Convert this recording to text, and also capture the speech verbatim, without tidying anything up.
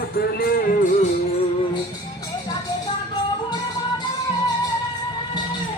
চলে।